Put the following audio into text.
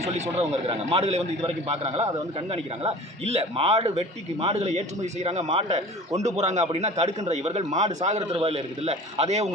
சொல்லி சொல்றவங்க இருக்கிறாங்க. மாடுகளை வந்து இது வரைக்கும் பார்க்குறாங்களா? அதை வந்து கண்காணிக்கிறாங்களா? இல்லை. மாடு வெட்டிக்கு மாடுகளை ஏற்றுமதி செய்கிறாங்க, மாட்டை கொண்டு போறாங்க அப்படின்னா தடுக்கின்ற இவர்கள் மாடு சாகர திருவாயில் இருக்குது இல்லை, அதே.